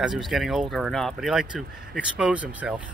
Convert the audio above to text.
As he was getting older or not, but he liked to expose himself.